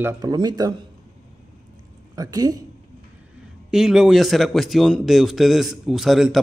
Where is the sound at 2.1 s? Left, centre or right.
Centre.